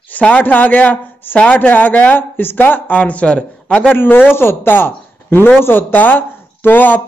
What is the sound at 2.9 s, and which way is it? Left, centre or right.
Speech, left.